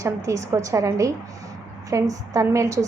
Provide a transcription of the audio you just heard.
తీసుకొచ్చారండి. ఫ్రెండ్స్, తన్మేలు చూసి.